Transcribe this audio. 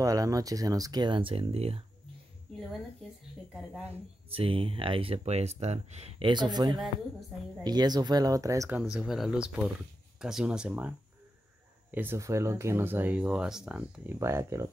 Toda la noche se nos queda encendida. Y lo bueno es que es recargable. Sí, ahí se puede estar. Eso fue. Cuando se va la luz nos ayuda. Y eso fue la otra vez cuando se fue la luz por casi una semana. Eso fue lo que nos ayudó bastante. Y vaya que lo